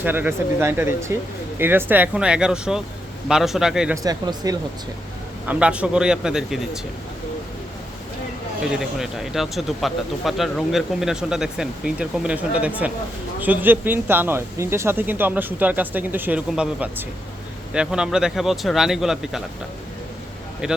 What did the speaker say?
সারা ড্রেসের ডিজাইনটা দিচ্ছি। এই ড্রেসটা এখনও 1100-1200 টাকা, এই ড্রেসটা এখনও সেল হচ্ছে, আমরা 800 করেই আপনাদেরকে দিচ্ছি। এই যে দেখুন, এটা হচ্ছে দোপাট্টা। দোপাট্টার রঙের কম্বিনেশনটা দেখছেন, প্রিন্টের কম্বিনেশনটা দেখছেন। শুধু যে প্রিন্ট তা নয়, প্রিন্টের সাথে কিন্তু আমরা সুতার কাজটা কিন্তু সেরকমভাবে পাচ্ছি। তো এখন আমরা দেখাবো হচ্ছে রানী গোলাপি কালারটা। এটা।